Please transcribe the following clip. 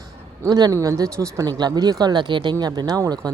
இதில் நீங்கள் வந்து சூஸ் பண்ணிக்கலாம். வீடியோ காலில் கேட்டிங்க அப்படின்னா உங்களுக்கு வந்து.